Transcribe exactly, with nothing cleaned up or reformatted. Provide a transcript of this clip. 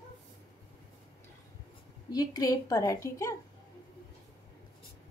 ये क्रेप पर है, ठीक है।